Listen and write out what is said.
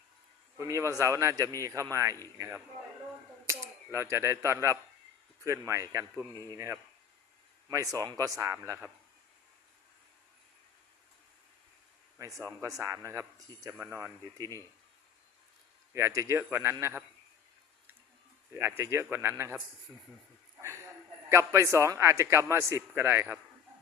พรุ่งนี้วันเสาร์น่าจะมีเข้ามาอีกนะครับ เราจะได้ต้อนรับเพื่อนใหม่กันพรุ่งนี้นะครับ ไม่สองก็สามแล้วครับ ไม่สองก็สามนะครับ ที่จะมานอนอยู่ที่นี่หรืออาจจะเยอะกว่านั้นนะครับ หรืออาจจะเยอะกว่านั้นนะครับ กลับไปสองอาจจะกลับมา10ก็ได้ครับ